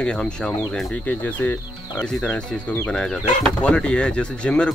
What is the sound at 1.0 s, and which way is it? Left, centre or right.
Speech, left.